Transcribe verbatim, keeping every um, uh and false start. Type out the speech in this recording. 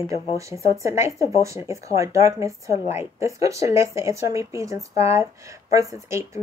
Devotion. So tonight's devotion is called Darkness to Light. The scripture lesson is from Ephesians five, verses eight through